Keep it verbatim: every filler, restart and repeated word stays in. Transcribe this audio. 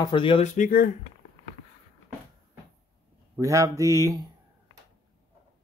Now for the other speaker, we have the